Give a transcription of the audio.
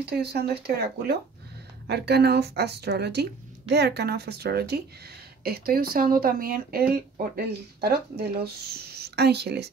Estoy usando este oráculo, Arcana of Astrology, de Arcana of Astrology. Estoy usando también el tarot de los ángeles.